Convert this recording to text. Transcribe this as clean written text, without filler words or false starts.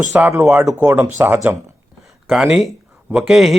సార్లు వాడుకోవడం సహజం. కానీ ఒకే.